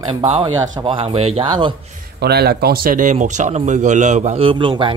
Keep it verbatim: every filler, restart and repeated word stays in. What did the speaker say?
Em báo ra sản phẩm hàng về giá thôi. Còn đây là con xê đê một sáu năm mươi giê lờ vàng ươm luôn, vàng.